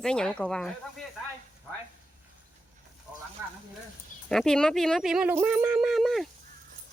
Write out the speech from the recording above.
ไปหยังก็ว่า ทั้งพี่ได้ถอย ออกหลังบ้านทั้งพี่เลย มาพี่มาพี่มาพี่มาลูกมามามามา